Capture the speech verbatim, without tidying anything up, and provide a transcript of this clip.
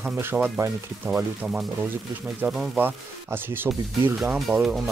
Ҳам мешавад, байни криптовалюта ман розыгрыш мегзаронам ва аз ҳисоби биржаам барои он.